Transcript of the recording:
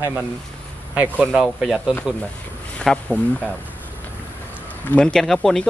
ให้คนเราประหยัดต้นทุนนะ ครับผม ครับ เหมือนแกนข้าวโพดนี้ก็